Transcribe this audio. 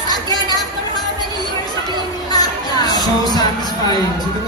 Again, after how many years of being locked down? So satisfying. Sa totoo.